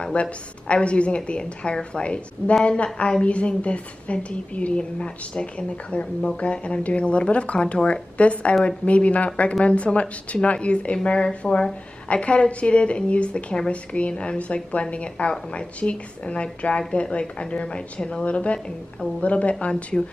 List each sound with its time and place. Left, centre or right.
0.0 s a woman's voice: left